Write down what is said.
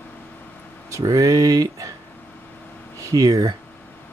It's right here.